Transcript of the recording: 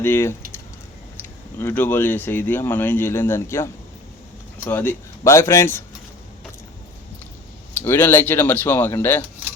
అది యూట్యూబ్ వాళ్ళు చేసే ఇది, మనం ఏం చేయలేం దానికి. సో అది బాయ్ ఫ్రెండ్స్, వీడియోని లైక్ చేయడం మర్చిపోమాకండి.